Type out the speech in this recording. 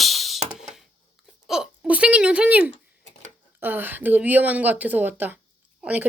못생긴 용사님. 아, 내가 위험한 것 같아서 왔다. 아니.